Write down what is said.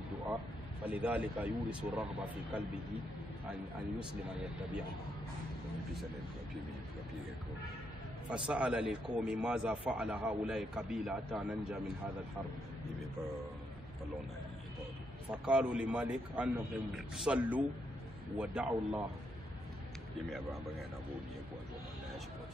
الدعاء، فلذلك يورث الرغبة في قلبه أن يسلم، أن يتبعه. فسأل للقوم: ماذا فعل هؤلاء القبيلة حتى ننجى من هذا الحرب؟ فقالوا لملك أنهم صلوا ودعوا الله.